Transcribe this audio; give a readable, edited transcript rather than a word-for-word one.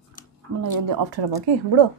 मलाई यसले अप्ठ्यारो भयो कि बुढो।